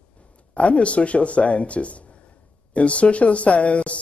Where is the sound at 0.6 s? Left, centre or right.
Left.